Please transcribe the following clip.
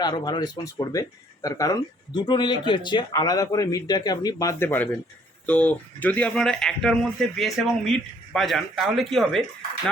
আরও ভালো রেসপন্স করবে। তার কারণ দুটো নিলে কী হচ্ছে, আলাদা করে মিডটাকে আপনি বাঁধতে পারবেন। তো যদি আপনারা একটার মধ্যে বেস এবং মিড বাজান তাহলে কি হবে না,